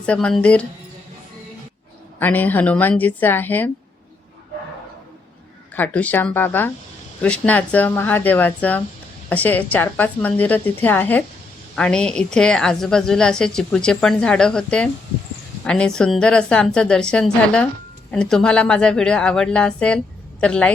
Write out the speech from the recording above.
मंदिर आणि हनुमानजीचं आहे, खाटूश्याम बाबा, कृष्णाचं, महादेवाचं, असे 4-5 मंदिरं तिथे आहेत. आणि इथे आजूबाजूला असे चिकूचे पण झाडं होते आणि सुंदर असं आमचं दर्शन झालं. आणि तुम्हाला माझा व्हिडिओ आवडला असेल तर लाईक.